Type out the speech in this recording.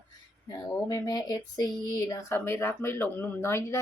นะโอ้แม่แม่ FC นะคะ ไม่รักไม่หลงหนุ่มน้อยนิร